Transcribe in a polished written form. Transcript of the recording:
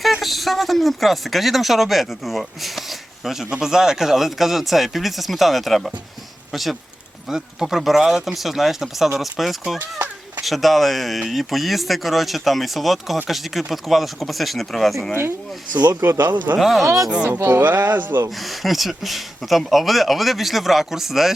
Каже, що ви там красти? Кажіть там, що робити тут. Коротше, до базару, каже, але каже, це, півлітра сметани треба. Коротше, вони поприбирали там все, знаєш, написали розписку, ще дали і поїсти, коротше, там, і солодкого. Каже, тільки паткували, що кобаси ще не привезли, знаєш. Солодкого дали, так? Да, все. Повезло. Коротше, ну там, а вони пішли в ракурс, знаєш.